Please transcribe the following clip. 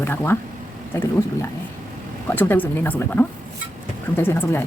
ဒါကွာကြိုက်တယ်လို့ယူလို့ရတယ်။ကိုအချုံတက်လို့ဆိုရင်လည်းနောက်ဆုတ်လိုက်ပါနော်။ချုံတက်ဆိုရင်နောက်ဆုတ်လို့ရတယ်။